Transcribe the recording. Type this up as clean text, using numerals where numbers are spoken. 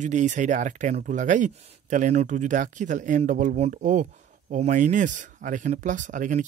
যদি এই সাইডে আরেকটা NO2 লাগাই, তাহলে NO2 যদি আঁকি, তাহলে N double bond O, O minus, আর এখানে প্লাস, আর এখানে।